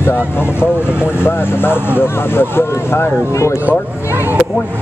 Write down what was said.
Stock on the pole, the 0.5 from Madisonville, Conquest Kelly Tires, Troy Clark. The point.